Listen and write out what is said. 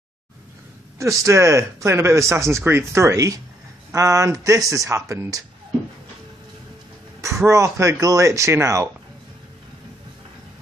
Just playing a bit of Assassin's Creed 3, and this has happened. Proper glitching out.